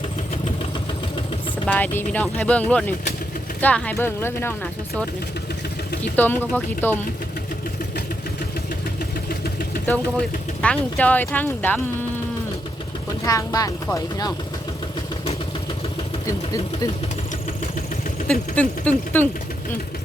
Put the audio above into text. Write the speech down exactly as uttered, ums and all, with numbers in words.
สบายดีพี่น้องให้เบิ่งรถนี่ กล้าให้เบิ่งเลยพี่น้องนะสดๆนี่ ขี้ต้มก็พอขี้ต้ม ขี้ต้มก็พอทั้งจอยทั้งดำคนทางบ้านข่อยพี่น้อง ตึงตึงตึง ตึงตึงตึงตึงอืม